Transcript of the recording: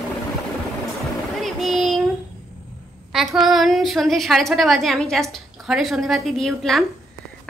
Good evening. এখন সন্ধে 6:30 বাজে। আমি জাস্ট ঘরে সন্ধেবাতি দিয়ে উঠলাম।